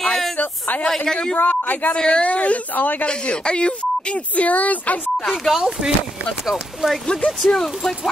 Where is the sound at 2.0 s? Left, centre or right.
Left.